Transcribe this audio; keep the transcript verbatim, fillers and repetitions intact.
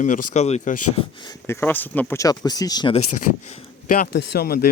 Мені розказують, каже, що якраз тут на початку січня, десь так п'яте, сьоме,